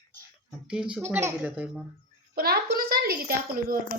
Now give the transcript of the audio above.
आणि 300 कोणी दिले ताई मला? पण आपणच आणली की ते अकलूजवरनं.